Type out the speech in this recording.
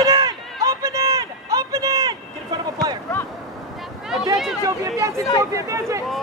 In! Open in! Open in! Get in front of a player. Advance it, Sophie, advance it, Sophie, advance it!